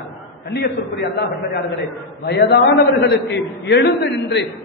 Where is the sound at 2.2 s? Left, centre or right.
Left.